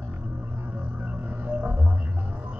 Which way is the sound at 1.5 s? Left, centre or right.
Right.